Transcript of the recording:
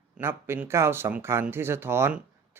นับเป็นก้าวสำคัญที่สะท้อน